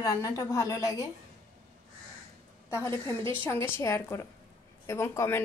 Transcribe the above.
রান্নাটা ভালো লাগে তাহলে ফ্যামিলির সঙ্গে শেয়ার করো এবং কমেন্ট।